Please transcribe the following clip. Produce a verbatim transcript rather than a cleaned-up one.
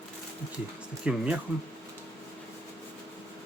Такі, з таким мехом.